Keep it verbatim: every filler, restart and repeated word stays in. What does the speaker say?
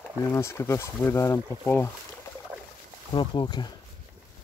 Vienas kitas su baidarėm prapuola, praplaukė.